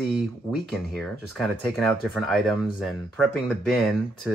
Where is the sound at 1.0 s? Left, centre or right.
Centre.